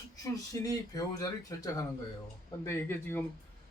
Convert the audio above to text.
출신이 배우자를 결정하는 거예요. 근데 이게 지금